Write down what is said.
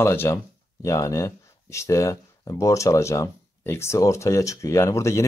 Alacağım. Yani işte borç alacağım. Eksi ortaya çıkıyor. Yani burada yeni